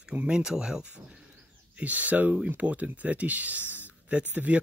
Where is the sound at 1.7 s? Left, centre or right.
Right.